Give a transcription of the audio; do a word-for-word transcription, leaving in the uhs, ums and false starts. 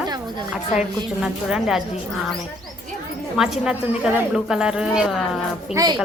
అటు సైడ్ కూర్చున్నారు చూడండి, అది ఆమె. మా చిన్నత్త ఉంది కదా, blue colour, pink.